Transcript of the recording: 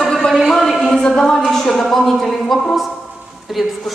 Вы понимали и не задавали еще дополнительных вопросов предвкушением.